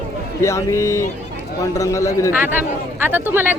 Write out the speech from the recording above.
ही आम्ही पांडुरंगाला विनंती. आता तुम्हाला एक.